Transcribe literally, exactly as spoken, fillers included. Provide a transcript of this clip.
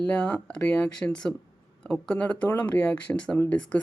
എല്ലാ റിയാക്ഷൻസും, ഒക്കുന്നിടത്തോളം റിയാക്ഷൻസ് നമ്മൾ ഡിസ്കസ്.